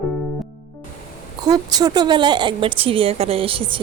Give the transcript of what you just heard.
খুব ছোটবেলায় একবার চিড়িয়াখানায় এসেছি।